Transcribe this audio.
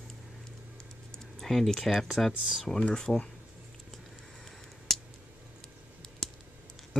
Handicapped, that's wonderful.